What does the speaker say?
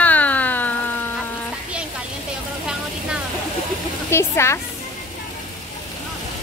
Ah. Está bien caliente, yo creo que se han orinado. Quizás.